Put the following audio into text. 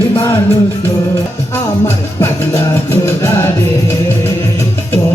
মানুষ আমার পাগলা ঘোড়া রে।